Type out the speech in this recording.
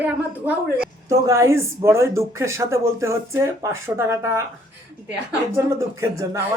আমার ধোয়া উড়ে। তো গাইস, বড়ই দুঃখের সাথে বলতে হচ্ছে 500 টাকাটা এর জন্য দুঃখের জন্য।